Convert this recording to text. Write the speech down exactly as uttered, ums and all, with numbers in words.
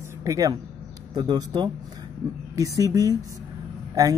ठीक है। तो दोस्तों किसी भी।